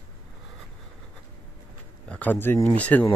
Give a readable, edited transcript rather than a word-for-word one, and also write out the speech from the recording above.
完全に店の